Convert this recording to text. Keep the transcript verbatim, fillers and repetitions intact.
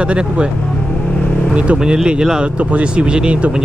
Tadi aku buat ni untuk menyelit je lah. Untuk posisi macam ni, untuk menyelit.